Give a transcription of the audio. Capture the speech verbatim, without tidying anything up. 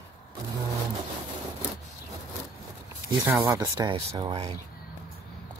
But, um, he's not allowed to stay, so I